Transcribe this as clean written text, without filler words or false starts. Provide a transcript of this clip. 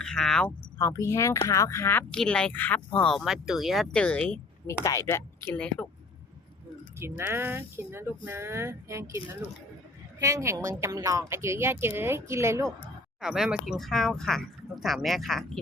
ขาวของพี่แห้งขาวครับ กินอะไรครับผมมาตุ๋ยอะตุ๋ยมีไก่ด้วย กินเลยลูก กินนะ กินนะลูกนะ แห้งกินนะลูก แห้งแห่งเมืองจำลองอะเจ๋ยอะเจ๋ยกินเลยลูกสาวแม่มากินข้าวค่ะ ลูกสาวแม่ค่ะกิน